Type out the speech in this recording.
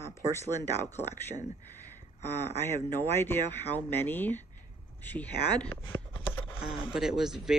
Porcelain doll collection. I have no idea how many she had, but it was